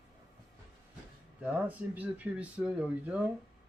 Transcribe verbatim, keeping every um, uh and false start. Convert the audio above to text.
자, symphysis pubis 여기죠.